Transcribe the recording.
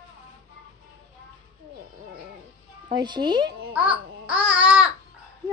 おいしい？あ。